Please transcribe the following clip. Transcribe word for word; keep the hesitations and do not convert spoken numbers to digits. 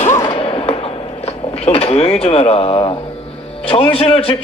좀 조용히 좀 해라. 정신을 집.